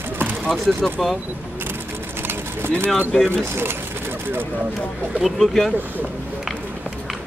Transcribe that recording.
Aksesafa, yeni adliyemiz, Mutlu Kent.